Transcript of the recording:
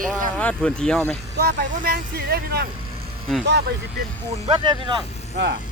ว้าดพื้นที่เฮาไหม ต่อไปบ่แม่นสิเด้พี่น้อง ต่อไปสิเป็นปูนเบิดเด้พี่น้อง